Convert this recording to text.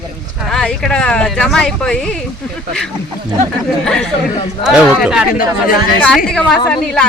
ఇక్కడ జమ అయిపోయి కార్తీక మాసాన్ని ఇలా.